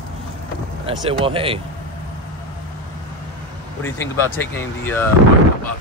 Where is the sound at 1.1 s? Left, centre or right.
Centre.